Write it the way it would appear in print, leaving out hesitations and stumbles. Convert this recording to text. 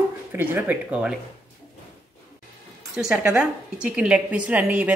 ఫ్రిడ్జ్లో పెట్టుకోవాలి. చూసారు కదా, ఈ చికెన్ లెగ్ పీసులు అన్నీ ఈ